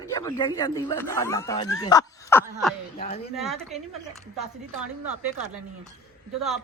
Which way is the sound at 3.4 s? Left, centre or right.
Centre.